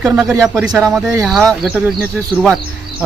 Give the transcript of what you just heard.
नगर या परिसरामध्ये ह्या गटर योजनेची सुरुवात.